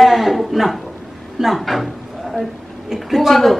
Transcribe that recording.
না না, একটু চিবো।